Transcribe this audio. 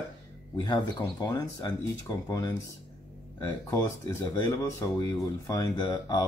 We have the components and each component's cost is available, so we will find the